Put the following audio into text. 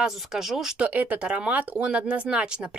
Сразу скажу, что этот аромат, он однозначно